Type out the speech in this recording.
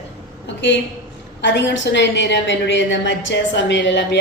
Okay, அதிகம்னு சொன்னால் இந்த நேரம் என்னுடைய இந்த மற்ற சமையல் எல்லாம்.